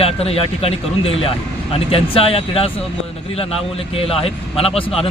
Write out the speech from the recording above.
अर्थानं या ठिकाणी करून दिलेले आहे आणि त्यांचा या क्रीडा नगरीला नाव उल्लेख केलेला आहे. मनापासून आनंद.